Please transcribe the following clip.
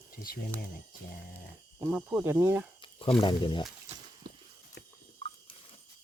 ช่วยๆแม่หน่อยจ้า อย่ามาพูดแบบนี้นะ ความดันขึ้นแล้ว